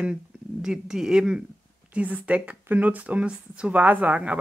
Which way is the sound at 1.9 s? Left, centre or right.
Right.